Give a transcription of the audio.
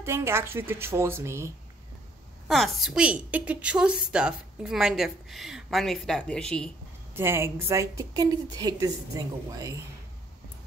Thing actually controls me. Ah, sweet! It controls stuff. You remind me for that, Yoshi. Thanks, I think I need to take this thing away.